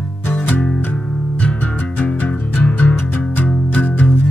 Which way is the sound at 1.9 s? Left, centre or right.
Left.